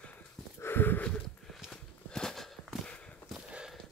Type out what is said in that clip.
(no speech)